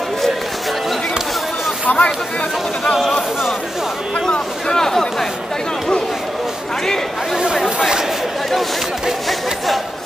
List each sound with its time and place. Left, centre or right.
1.9 s speech: left
4.3 s speech: left